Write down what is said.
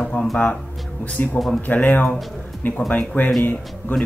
Kwamba usiku wa kuamkia leo ni kwamba ni kweli.